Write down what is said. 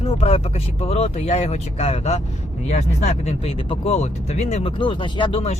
Правий показчик повороту, я його чекаю, да? Я ж не знаю, куди він поїде по колу. Тобто він не вмикнув, значить, я думаю,